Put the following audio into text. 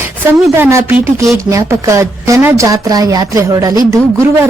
ಸಂವಿಧಾನ ಪೀಠಿಕೆ ಜ್ಞಾಪಕ ಜನಜಾತ್ರಾ ಯಾತ್ರೆ ಹೊರಡಲಿದ್ದು, ಗುರುವಾರ.